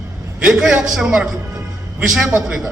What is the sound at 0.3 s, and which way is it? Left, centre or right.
A man's voice, centre.